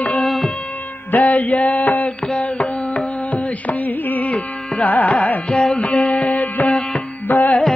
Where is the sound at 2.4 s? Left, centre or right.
Left.